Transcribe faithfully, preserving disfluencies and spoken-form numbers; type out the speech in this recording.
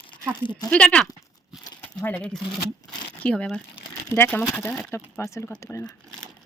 তুই কাট না। ভয় লাগে কিছু। কি হবে আবার? দেখ কেমন খাজা, একটা পার্সেল করতে পারে না।